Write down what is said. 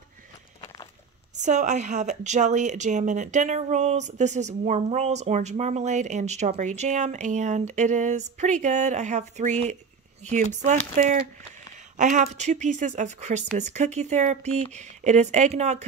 So I have Jelly Jammin' Dinner Rolls. This is warm rolls, orange marmalade, and strawberry jam, and it is pretty good. I have 3 cubes left there. I have 2 pieces of Christmas cookie therapy. It is eggnog